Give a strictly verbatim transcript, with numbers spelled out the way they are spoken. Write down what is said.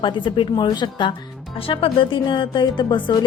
चपातीचं पीठ मळू शकता. अशा पद्धतीनं तर इथं बसवले.